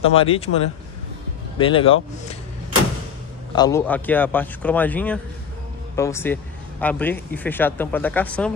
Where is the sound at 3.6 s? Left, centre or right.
Centre.